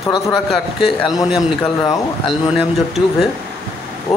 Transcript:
थोड़ा थोड़ा काट के एल्युमिनियम निकाल रहा हूँ। एल्युमिनियम जो ट्यूब है वो।